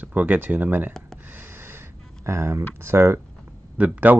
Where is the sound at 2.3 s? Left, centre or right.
Right.